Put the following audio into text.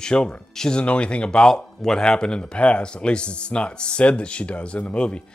children. She doesn't know anything about what happened in the past. At least it's not said that she does in the movie.